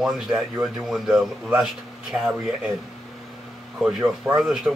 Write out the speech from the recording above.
Ones that you're doing the less carrier in, because you're furthest away.